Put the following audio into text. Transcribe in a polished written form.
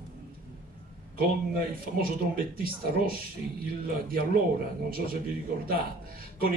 Con il famoso trombettista Rossi, il di allora, non so se vi ricordate, con